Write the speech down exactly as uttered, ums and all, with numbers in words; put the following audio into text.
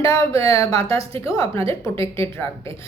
বাতাস থেকেও আপনাদের প্রোটেক্টেড রাখবে।